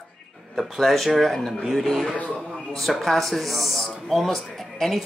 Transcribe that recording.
The pleasure and the beauty surpasses almost anything.